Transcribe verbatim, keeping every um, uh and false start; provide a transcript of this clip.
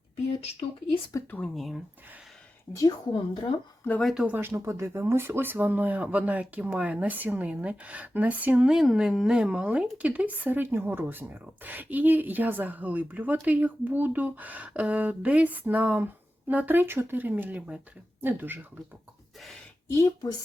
п'ять штук, і з петунії. Діхондра, давайте уважно подивимось, ось вона, вона які має насінини. Насінини не маленькі, десь середнього розміру. І я заглиблювати їх буду десь на, на три-чотири міліметри, не дуже глибоко. І